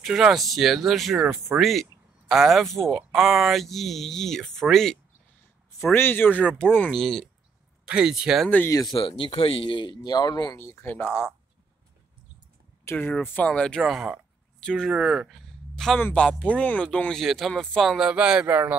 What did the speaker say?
这上写的是 free，F R E E，free，free 就是不用你配钱的意思，你要用你可以拿。这是放在这儿，就是他们把不用的东西，他们放在外边呢。